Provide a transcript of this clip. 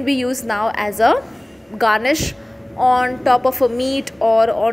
Be used now as a garnish on top of a meat or on